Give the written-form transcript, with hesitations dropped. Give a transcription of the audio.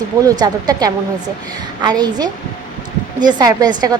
বলো চাদরটা কেমন হয়েছে। আর এই যে সারপ্রাইজটা।